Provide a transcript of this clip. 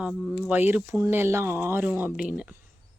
வயிறு புண்ணெல்லாம் ஆறும் அப்படின்னு.